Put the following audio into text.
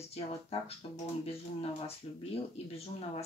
Сделать так, чтобы он безумно вас любил и безумно вас.